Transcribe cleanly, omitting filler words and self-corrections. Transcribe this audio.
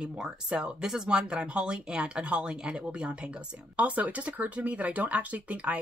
Anymore. So this is one that I'm hauling and unhauling, and it will be on Pango soon. Also, it just occurred to me that I don't actually think I